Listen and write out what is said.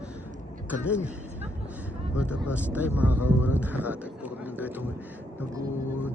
Galing. For the first time, mga kaurag, nakatagpo kami ng ganitong.